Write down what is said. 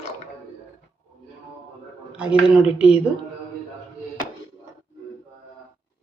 ಆಗಿದೆ ನೋಡಿ ಟೀ ಇದು.